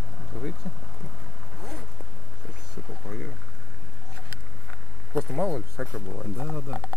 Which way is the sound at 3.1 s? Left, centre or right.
Centre.